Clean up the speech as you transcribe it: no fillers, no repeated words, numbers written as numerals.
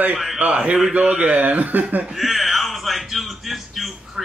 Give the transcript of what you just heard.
Like, oh, here we go again. Yeah, I was like, dude, this dude.